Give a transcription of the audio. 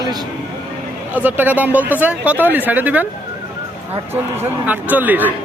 40,000 টাকা দাম বলতেছে। কত হলি ছেড়ে দিবেন? 48। 48।